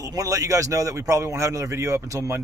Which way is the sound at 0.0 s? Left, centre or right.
Right.